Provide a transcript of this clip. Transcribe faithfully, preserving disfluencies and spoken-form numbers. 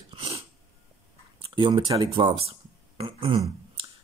Your metallic valves.